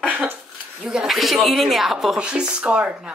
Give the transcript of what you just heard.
You get a She's eating the apple. She's scarred now.